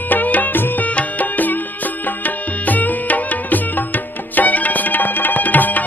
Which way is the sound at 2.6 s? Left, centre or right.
Left.